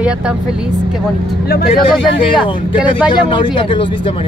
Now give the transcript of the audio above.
Veía tan feliz, qué bonito. Que Dios los bendiga, que les vaya muy bien. Que los viste, María?